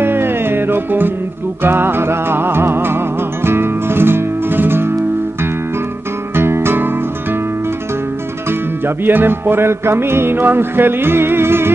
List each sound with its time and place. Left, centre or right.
0.0 s music: right
6.3 s music: right
8.5 s music: right